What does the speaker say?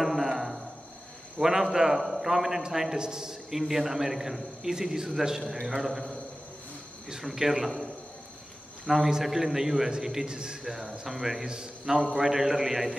One of the prominent scientists, Indian American, ECG Sudarshan, have you heard of him? He's from Kerala. Now he's settled in the US, he teaches somewhere. He's now quite elderly, I think.